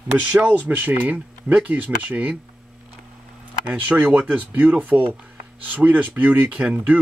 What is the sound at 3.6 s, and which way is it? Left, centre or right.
Speech, right.